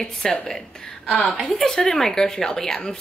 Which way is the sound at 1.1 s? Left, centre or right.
Left.